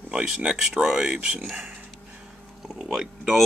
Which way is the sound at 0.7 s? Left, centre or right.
Centre.